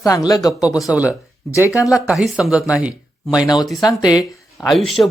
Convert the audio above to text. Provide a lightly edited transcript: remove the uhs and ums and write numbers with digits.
चांगलं गप्प बसवलं. जयकांतला काहीच समजत नाही. मैनावती सांगते, आयुष्य.